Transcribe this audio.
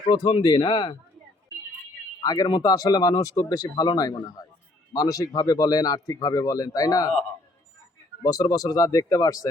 প্রথম দিন, হ্যাঁ, আগের মতো আসলে মানুষ খুব বেশি ভালো নাই মনে হয়, মানসিকভাবে বলেন, আর্থিকভাবে বলেন, তাই না? বছর বছর যা দেখতে পারছেন।